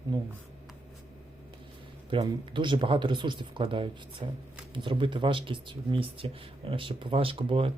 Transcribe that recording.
Ну, прям дуже багато ресурсів вкладають в це. Зробити важкість в місті, щоб важко було.